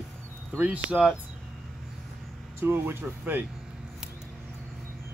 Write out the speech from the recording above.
Three shots, two of which were fake.